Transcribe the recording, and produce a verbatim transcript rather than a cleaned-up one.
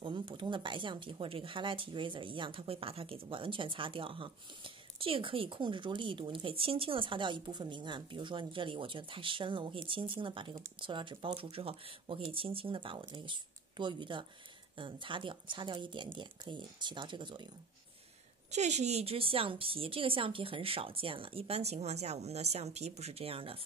我们普通的白橡皮或者这个 highlight eraser 一样，它会把它给完全擦掉哈。这个可以控制住力度，你可以轻轻的擦掉一部分明暗。比如说你这里我觉得太深了，我可以轻轻的把这个塑料纸包住之后，我可以轻轻的把我这个多余的嗯擦掉，擦掉一点点，可以起到这个作用。这是一支橡皮，这个橡皮很少见了。一般情况下，我们的橡皮不是这样的。